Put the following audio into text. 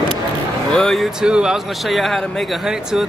Well, YouTube, I was going to show you all how to make 100 to